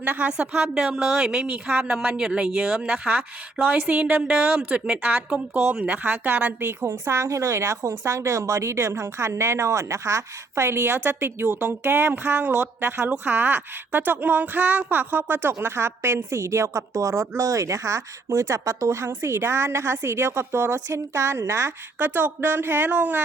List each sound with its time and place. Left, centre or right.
0.0 s a woman's voice: right
6.7 s a woman's voice: right
21.9 s a woman's voice: right